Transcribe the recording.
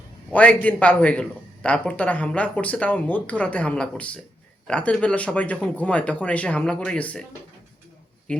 কয়েকদিন পার হয়ে গেল, তারপর তারা হামলা করছে, তাও মধ্যরাতে হামলা করছে। রাতের বেলা সবাই যখন ঘুমায় তখন এসে হামলা করে গেছে।